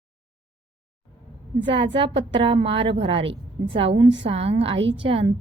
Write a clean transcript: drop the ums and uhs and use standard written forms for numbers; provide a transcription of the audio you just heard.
जा जा पत्रा मार भरारी, जाऊन सांग आईच्या.